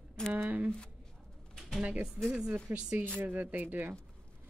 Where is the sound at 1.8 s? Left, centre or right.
Right.